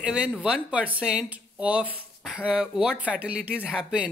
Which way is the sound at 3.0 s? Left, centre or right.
Right.